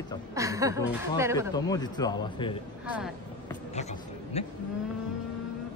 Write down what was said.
ちゃってるけど、カーペットも実は合わせたかったよね。